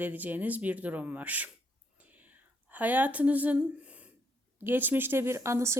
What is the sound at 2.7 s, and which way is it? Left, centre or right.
Speech, right.